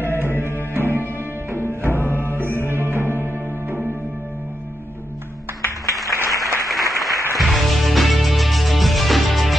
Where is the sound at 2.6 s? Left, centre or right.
Right.